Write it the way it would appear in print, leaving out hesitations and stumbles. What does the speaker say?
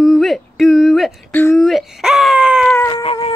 Do it, do it, do it. Ah!